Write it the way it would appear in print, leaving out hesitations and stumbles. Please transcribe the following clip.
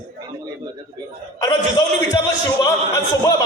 आणि मग जिजाऊंनी विचारलं, शिवबा आणि सोबा.